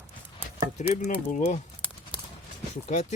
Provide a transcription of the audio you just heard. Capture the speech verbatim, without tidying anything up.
Потрібно було шукати.